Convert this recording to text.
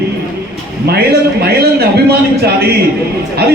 మహిళలు మహిళల్ని అభిమానించాలి. అది.